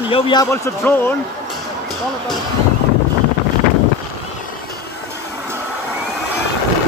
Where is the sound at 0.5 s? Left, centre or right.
Left.